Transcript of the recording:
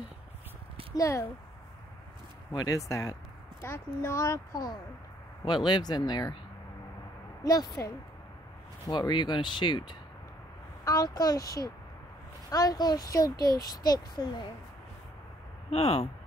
No. What is that? That's not a pond. What lives in there? Nothing. What were you going to shoot? I was going to shoot those sticks in there. Oh.